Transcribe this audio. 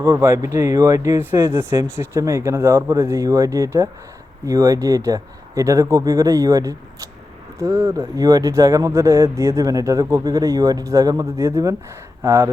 তারপর বাইবিটের ইউআইডি হচ্ছে যে সেম সিস্টেমে এখানে যাওয়ার পরে যে ইউআইডি এটা, ইউআইডি এটা, এটারে কপি করে ইউআইডি তো ইউআইডির জায়গার মধ্যে দিয়ে দিবেন, এটারে কপি করে ইউআইডির জায়গার মধ্যে দিয়ে দিবেন। আর।